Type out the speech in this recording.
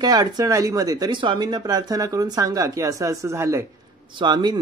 काही अडचण आली मध्ये तरी स्वामींना प्रार्थना करून सांगा की असं असं झालंय. स्वामी.